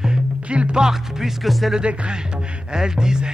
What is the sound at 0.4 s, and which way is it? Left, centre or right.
Music, right.